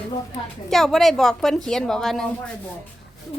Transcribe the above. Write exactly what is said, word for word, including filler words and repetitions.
เจ้าบ่ได้บอกเพิ่นเขียนบอกว่าหนึ่ง บ่ได้บอก